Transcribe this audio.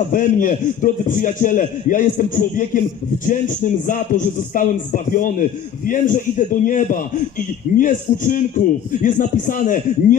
We mnie, drodzy przyjaciele, ja jestem człowiekiem wdzięcznym za to, że zostałem zbawiony. Wiem, że idę do nieba i nie z uczynków. Jest napisane, nie.